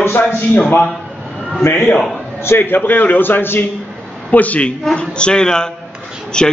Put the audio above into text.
硫酸锌有吗？没有，所以可不可以用硫酸锌？不行，所以呢，选。